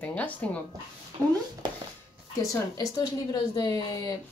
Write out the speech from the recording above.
Tengas. Tengo uno, que son estos libros de.